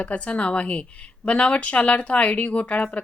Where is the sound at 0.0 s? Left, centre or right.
Left.